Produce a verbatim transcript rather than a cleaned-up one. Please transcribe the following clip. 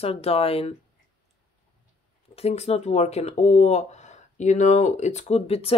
Are dying, things not working, or, you know, it could be.